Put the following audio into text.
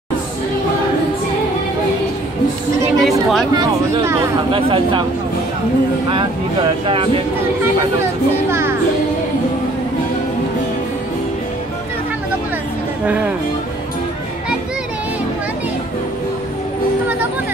This one. 那我们这个狗场在山上，他一个人在那边顾100多只狗。这个他们都不能吃的。嗯。在这里，还你，他们都不能。